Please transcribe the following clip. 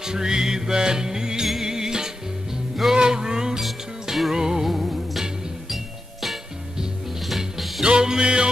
Tree that needs no roots to grow. Show me.